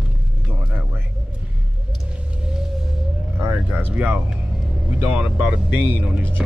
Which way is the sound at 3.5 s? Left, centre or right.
Right.